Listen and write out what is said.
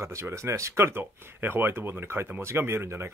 たちはですね、しっかりとホワイトボードに書いた文字が見えるんじゃないか。